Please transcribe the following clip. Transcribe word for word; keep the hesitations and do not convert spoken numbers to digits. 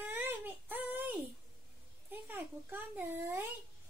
Mẹ ơi, tay phải của con đấy.